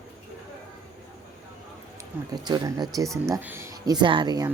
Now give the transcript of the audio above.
Okay, చూడండి వచ్చేసిందా ఈ శారీ.